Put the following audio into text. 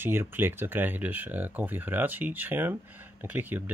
Als je hierop klikt, dan krijg je dus configuratiescherm. Dan klik je op